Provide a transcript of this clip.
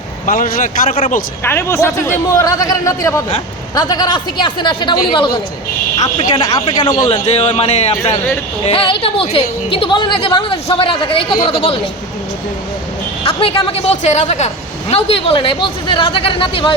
বাংলাদেশের কারা কারা বলছে? কারে বলছে? বলছে যে রাজাকারের নাতিরা পাবে। হ্যাঁ? রাজাকার আছে কি আছে না সেটা উনি ভালো জানে। আপনি কেন বললেন যে ওই মানে আপনার হ্যাঁ, এটা বলছে, কিন্তু বলে না যে বাংলাদেশের সবাই রাজাকার, এই কথাটা তো বলে নাই। আপনি কি আমাকে বলছে রাজাকার? কাউকেই বলে নাই। বলছে যে রাজাকারের নাতি।